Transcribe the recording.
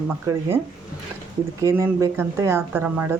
ಮಕ್ಕಳಿಗೆ. ಇದಕ್ಕೆ ಏನೇನು ಬೇಕಂತ ಯಾವ ಥರ ಮಾಡೋದು.